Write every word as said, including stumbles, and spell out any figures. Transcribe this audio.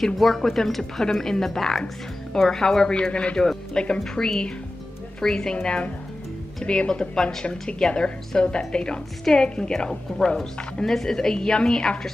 You could work with them to put them in the bags or however you're gonna do it. Like I'm pre-freezing them to be able to bunch them together so that they don't stick and get all gross. And this is a yummy after